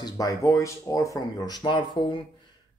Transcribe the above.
By voice or from your smartphone.